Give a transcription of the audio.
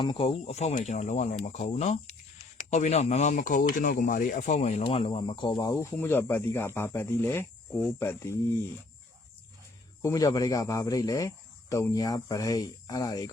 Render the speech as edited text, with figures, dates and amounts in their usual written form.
မခေါ်ဘူး။အဖောက်ဝင်ကျွန်တော်လုံးဝလုံးဝမခေါ်ဘူးနော်ဟုတ်ပြီနော်မမမခေါ်ဘူး။ကျွန်တော်ကမာလေးအဖောက်ဝင်လုံးဝလုံးဝမခေါ်ပါဘူး။ဟိုမကြောပတ်တီးကဘာပတ်တီးလဲ။ကိုပတ်တီး။ဟိုမကြောပရိတ်ကဘာပရိတ်လဲ။တုံညာပရိတ်အဲ့ဒါတွေ။